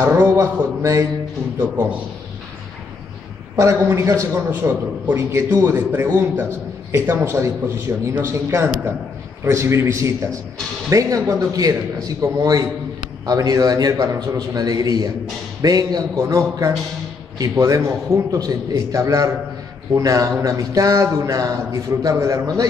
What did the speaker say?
@hotmail.com. Para comunicarse con nosotros, por inquietudes, preguntas, estamos a disposición y nos encanta recibir visitas. Vengan cuando quieran, así como hoy ha venido Daniel, para nosotros una alegría. Vengan, conozcan y podemos juntos entablar una amistad, disfrutar de la hermandad.